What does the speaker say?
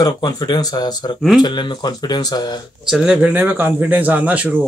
Sir अब confidence आया sir, चलने में कॉन्फिडेंस आया है। चलने फिरने में कॉन्फिडेंस आना शुरू।